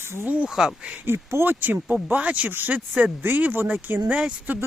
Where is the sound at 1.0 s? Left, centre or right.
Right.